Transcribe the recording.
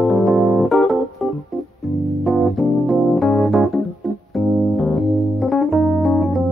(no speech)